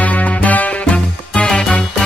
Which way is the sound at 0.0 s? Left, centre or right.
Left.